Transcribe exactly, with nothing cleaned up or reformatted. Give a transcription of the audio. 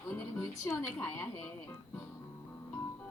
오늘은 유치원에 가야 해.